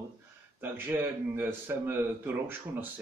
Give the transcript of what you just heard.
Takže jsem tu roušku nosil.